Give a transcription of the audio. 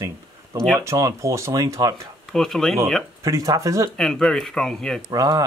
The white china porcelain type. Porcelain, yep. Pretty tough, is it? And very strong, yeah. Right.